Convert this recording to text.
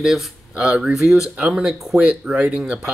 Reviews. I'm going to quit writing the